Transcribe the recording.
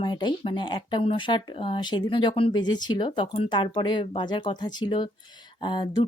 সময়টাই, মানে 1:59 সেদিনও যখন বেজেছিল তখন তারপরে বাজার কথা ছিল।